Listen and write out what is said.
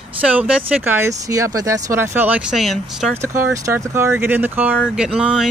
So that's it, guys. Yeah, but that's what I felt like saying. Start the car, start the car, get in the car, get in line.